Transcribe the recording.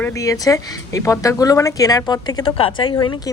দিয়েছে। এই পর্দাগুলো মানে কেনার পর থেকে তো কাচাই হয়নি।